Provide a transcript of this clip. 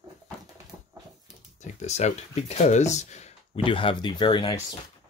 Take this out because we do have the very nice